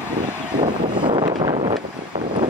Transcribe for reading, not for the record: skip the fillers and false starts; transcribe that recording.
(no speech)